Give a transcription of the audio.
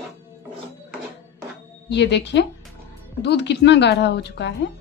ये देखिए दूध कितना गाढ़ा हो चुका है।